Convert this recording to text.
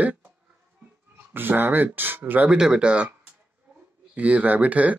Rabbit, rabbit है बेटा, ये रैबिट है।